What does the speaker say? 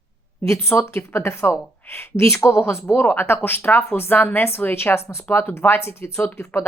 Відсотків ПДФО, військового збору, а також штрафу за несвоєчасну сплату 20% податку.